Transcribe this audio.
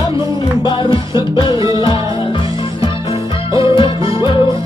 Kamu baru 11. Oh.